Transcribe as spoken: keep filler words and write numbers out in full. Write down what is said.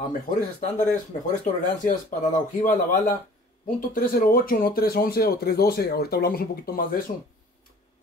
A mejores estándares, mejores tolerancias para la ojiva, la bala, punto tres cero ocho, no tres once o tres doce. Ahorita hablamos un poquito más de eso.